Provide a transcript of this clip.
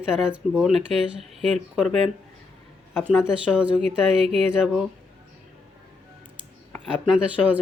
তারা বোনকে হেল্প করবেন। আপনাদের সহযোগিতায় এগিয়ে যাব। আপনাদের সহযোগিতা।